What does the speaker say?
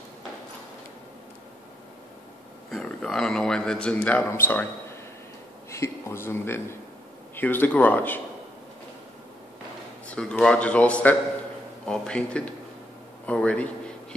There we go. I don't know why that zoomed out. I'm sorry. He was zoomed in. Here's the garage. So the garage is all set, all painted already.